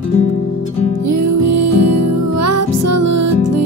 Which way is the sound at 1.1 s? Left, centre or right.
Right.